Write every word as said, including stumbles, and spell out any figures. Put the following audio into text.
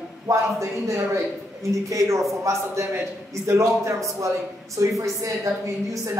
One of the indirect indicator for muscle damage is the long-term swelling. So if I said that we induce an